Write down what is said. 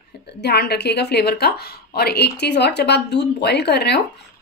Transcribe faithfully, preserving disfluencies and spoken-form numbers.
ध्यान रखिएगा फ्लेवर का। और एक चीज़ और, जब आप दूध बॉईल कर रहे हो।